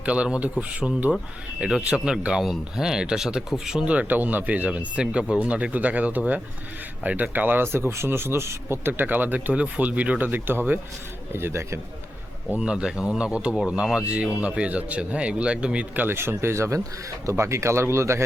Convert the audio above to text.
Colour মধ্যে খুব সুন্দর। এটা হচ্ছে আপনার গাউন। হ্যাঁ, এটার সাথে খুব সুন্দর একটা ওড়না পেয়ে যাবেন, সেম কাপড়। ওড়নাটা একটু দেখা দাও তো ভাইয়া। আর এটার কালার আছে খুব সুন্দর সুন্দর, প্রত্যেকটা কালার দেখতে হলে ফুল ভিডিওটা দেখতে হবে। এই যে দেখেন ওড়না, দেখেন ওড়না কত বড়, নামাজি ওড়না পেয়ে যাচ্ছেন। হ্যাঁ, এগুলো একদম ঈদ কালেকশন পেয়ে যাবেন। তো বাকি কালারগুলো দেখা।